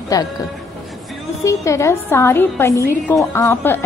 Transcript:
तक। उसी तरह सारे पनीर को आप।